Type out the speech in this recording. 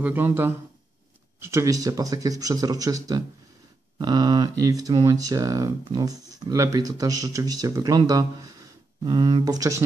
Wygląda. Rzeczywiście pasek jest przezroczysty i w tym momencie no, lepiej to też rzeczywiście wygląda, bo wcześniej.